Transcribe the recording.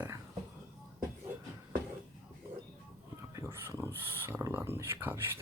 Yapıyorsunuz. Sarılarını karıştır.